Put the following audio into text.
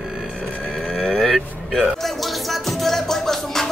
They wanna slide through to that boy, but some.